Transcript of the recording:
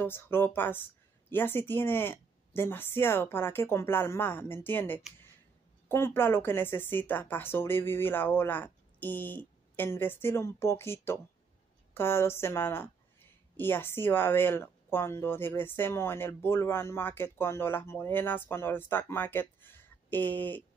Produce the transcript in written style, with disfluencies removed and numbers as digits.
Ropas, ya si tiene demasiado, ¿para qué comprar más? ¿Me entiende? Compra lo que necesita para sobrevivir la ola y investir un poquito cada 2 semanas. Y así va a ver cuando regresemos en el bull run market, cuando las monedas, cuando el stock market.